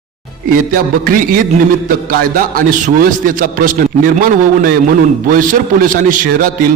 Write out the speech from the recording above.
येत्या बकरी ईद निमित्त कायदा आणि सुव्यवस्थेचा प्रश्न निर्माण होऊ नये म्हणून बोईसर पोलिसांनी शहरातील